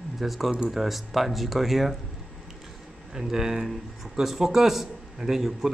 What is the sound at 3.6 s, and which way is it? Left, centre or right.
A man's voice, centre.